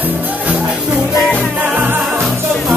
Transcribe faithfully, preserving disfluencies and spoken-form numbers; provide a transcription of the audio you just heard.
Ay tunay na.